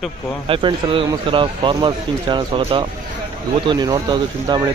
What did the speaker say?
Hi friends, ಎಲ್ಲರಿಗೂ ನಮಸ್ಕಾರ. Farmers king channel ಸ್ವಾಗತ. ಇವತ್ತು ನೀವು ನೋಡ್ತಾ ಇರೋದು ಚಿಂತಾಮಣಿ.